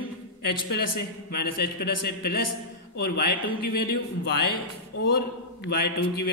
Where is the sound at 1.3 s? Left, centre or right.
Left.